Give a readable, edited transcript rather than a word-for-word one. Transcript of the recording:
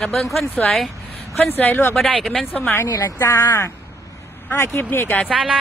กระเบิงคนสวย คนสวยลวกบ่ได้ก็แม่นสมัยนี่แหละจ้า คลิปนี้ก็ซาลา